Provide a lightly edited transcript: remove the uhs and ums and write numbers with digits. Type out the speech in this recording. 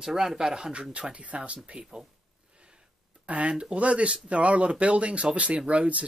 It's around about 120,000 people. And although there are a lot of buildings, obviously, and roads,